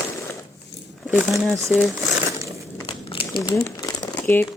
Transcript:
এখানে আছে এই যে কেক।